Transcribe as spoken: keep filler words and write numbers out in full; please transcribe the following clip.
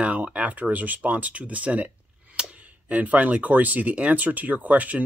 Now after his response to the Senate. And finally, Corey C., the answer to your question.